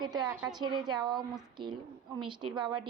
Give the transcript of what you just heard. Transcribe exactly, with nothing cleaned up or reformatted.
তো একা ছেড়ে যাওয়াও মুশকিল। ও মিষ্টির বাবা।